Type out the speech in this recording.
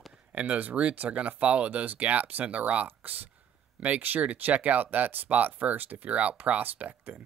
And those roots are going to follow those gaps in the rocks. Make sure to check out that spot first if you're out prospecting.